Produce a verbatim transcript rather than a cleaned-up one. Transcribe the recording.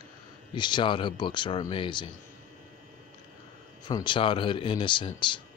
These childhood books are amazing. From childhood innocence.